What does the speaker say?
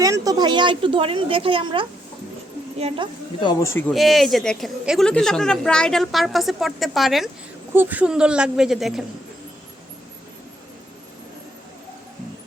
তো ভাইয়া একটু ধরেন, দেখাই আমরা ইয়াটা। এটা অবশ্যই গর্জিয়াস। এই যে দেখেন, এগুলো কিন্তু আপনারা ব্রাইডাল পারপাসে পড়তে পারেন, খুব সুন্দর লাগবে। যে দেখেন।